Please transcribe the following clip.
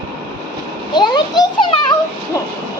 এখানে কিছু নাই।